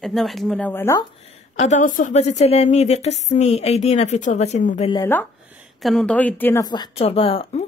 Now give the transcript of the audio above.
عندنا واحد المناولة. أضع صحبة تلاميذ قسمي أيدينا في تربة مبللة. كنوضعوا يدينا في واحد التربة.